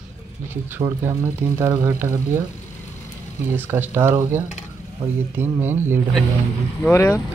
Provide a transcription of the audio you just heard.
एक एक छोड़ के हमने 3 तारों को इकट्ठा कर दिया, ये इसका स्टार हो गया और ये 3 मेन लीड हो जाएंगी। और यार।